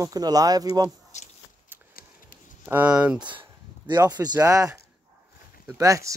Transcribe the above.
Not gonna lie, everyone. And the offer's there. The bet's